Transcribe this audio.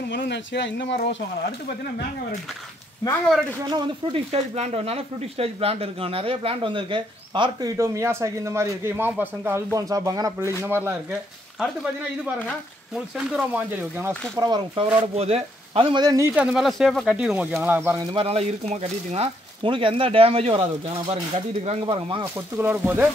மனு நினச்சிங்கன்னா இந்த மாதிரி ரோஸ் வாங்கலாம். அடுத்து பார்த்தீங்கன்னா mango variety. Mango varieties வேணால் வந்து fruiting stage plant வேணாலும் fruiting stage plant இருக்கும். நிறைய பிளான்ட் வந்துருக்கு. R2 Miyazaki இந்த மாதிரி இருக்குது. இமாம் பசந்த், அல்போன்சா, பங்கனப்பள்ளி இந்த மாதிரிலாம் இருக்குது. அடுத்து பார்த்தீங்கன்னா இது பாருங்கள், உங்களுக்கு செந்தூரா மாஞ்செடி ஓகேங்களா. சூப்பராக வரும், ஃப்ளவரோட போகுது. அது மாதிரி நீட்டாக அந்த மாதிரிலாம் சேஃபாக கட்டிடுவோம் ஓகேங்களா. பாருங்கள், இந்த மாதிரி நல்லா இருக்குமா கட்டிட்டுங்கன்னா உங்களுக்கு எந்த டேமேஜும் வராது ஓகேங்களா. பாருங்கள், கட்டிட்டு இருக்கிறாங்க பாருங்கள், மாங்காய் கொத்துக்களோட போகுது.